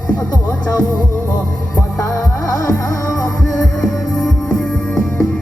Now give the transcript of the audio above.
โตเจ้า บ่ตา คืน